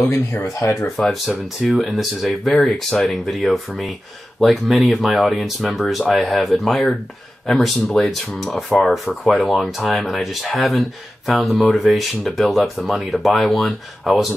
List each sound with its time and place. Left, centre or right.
0.0 s speech: left
0.9 s speech: centre
2.6 s speech: centre
8.8 s speech: centre